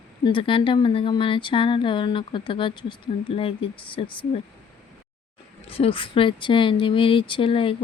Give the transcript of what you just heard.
ఎందుకంటే ముందుగా మన ఛానల్ ఎవరైనా కొత్తగా చూస్తుంటే లైక్ ఇచ్చి సబ్స్క్రైబ్ చేయండి. మీరు ఇచ్చే లైక్.